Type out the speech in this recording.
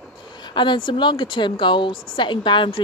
And then some longer term goals, setting boundaries.